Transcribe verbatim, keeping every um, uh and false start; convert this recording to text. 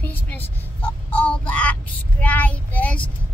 Christmas for all the subscribers.